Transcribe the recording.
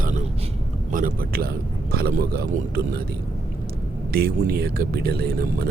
మన పట్ల ఫలముగా ఉంటున్నది. దేవుని యొక్క బిడ్డలైన మన.